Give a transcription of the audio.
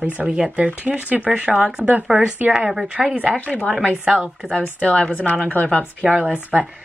So we get their two Super Shocks. The first year I ever tried these, I actually bought it myself because I was not on ColourPop's PR list, but